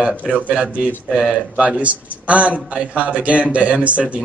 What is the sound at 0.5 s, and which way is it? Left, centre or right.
A man's voice, right.